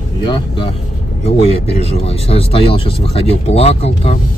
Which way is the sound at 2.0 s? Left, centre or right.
Centre.